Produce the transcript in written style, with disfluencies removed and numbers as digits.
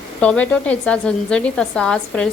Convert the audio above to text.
Tomato ठेचा झणझणीत असा आज फ्रेंड्स.